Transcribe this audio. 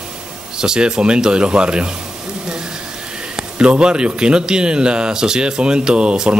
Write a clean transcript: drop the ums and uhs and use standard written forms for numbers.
Sociedad de Fomento de los Barrios. Los barrios que no tienen la Sociedad de Fomento